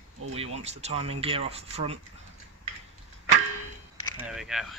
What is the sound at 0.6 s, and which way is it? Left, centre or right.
Speech, centre.